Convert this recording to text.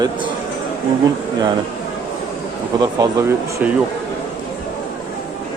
Gayet uygun yani. O kadar fazla bir şey yok.